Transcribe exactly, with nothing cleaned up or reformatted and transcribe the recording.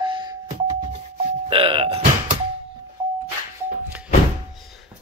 Uh.